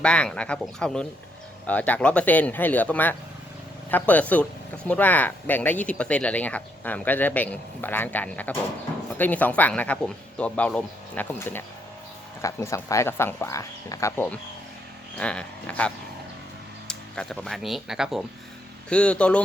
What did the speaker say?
บ้างนะครับผมเข้านู้น จาก 100%ให้เหลือประมาณ ถ้าเปิดสุดสมมติว่าแบ่งได้ 20%อะไรเงี้ยครับมันก็จะแบ่ง balance กันนะครับผมมันก็มี 2 ฝั่งนะครับผมตัวเบาลมนะครับผมตัวเนี้ย นะครับมีฝั่งซ้ายกับฝั่งขวานะครับผม นะครับ ก็จะประมาณนี้นะครับผม คือตัวลม